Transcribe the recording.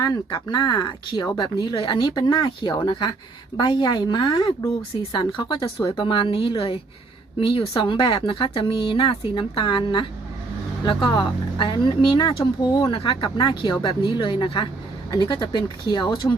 ลกับหน้าเขียวแบบนี้เลย อันนี้เป็นหน้าเขียวนะคะ ใบใหญ่มากดูสีสันเขาก็จะสวยประมาณนี้เลย มีอยู่สองแบบนะคะ จะมีหน้าสีน้ำตาลนะ แล้วก็มีหน้าชมพูนะคะ กับหน้าเขียวแบบนี้เลยนะคะ อันนี้ก็จะเป็นเขียวชม